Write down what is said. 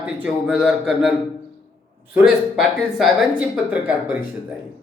उमेदवार कर्नल सुरेश पाटील साहेबांची पत्रकार परिषद झाली.